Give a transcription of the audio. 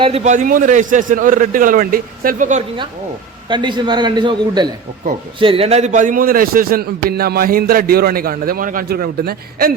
2013 registration, ഒരു red colour വണ്ടി. Self ഒക്കെ വർക്കിംഗ്? കണ്ടീഷൻ വേറെ കണ്ടീഷൻ ഒക്കെ ഗുഡ് അല്ലേ? ഒക്കെ ഓക്കെ. ശരി, 2013 രജിസ്ട്രേഷൻ, പിന്നെ മഹീന്ദ്ര ഡ്യൂറോ ആണ് കാണുന്നത്. മോനെ കാണിച്ചു കൊടുക്കാൻ വിട്ടുന്നത്. എന്താ?